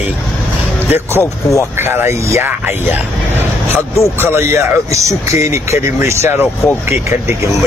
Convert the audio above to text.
Dee koobku waa kala yaacayaa. Hadduu kala yaaco, isu keeni kari maysaanoo koobkii ka dhigi.